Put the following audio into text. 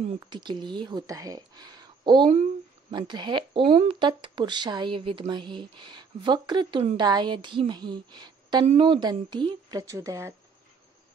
मुक्ति के लिए होता है। ओम मंत्र है, ओम तत्पुरुषाय विद्महे वक्रतुंडाय धीमहि तन्नो दंती प्रचोदयात्।